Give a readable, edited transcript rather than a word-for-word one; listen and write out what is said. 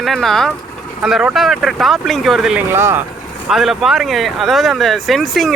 என்னென்னா, அந்த rotavator top link வருது இல்லைங்களா, அதில் பாருங்கள், அதாவது அந்த சென்சிங்.